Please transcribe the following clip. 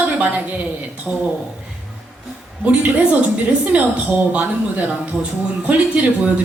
만약에 더 몰입을 해서 준비를 했으면 더 많은 무대랑 더 좋은 퀄리티를 보여드릴.